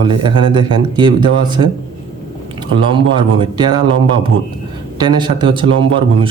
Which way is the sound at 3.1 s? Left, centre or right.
Centre.